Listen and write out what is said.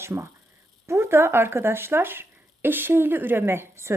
Burada arkadaşlar eşeyli üreme söz.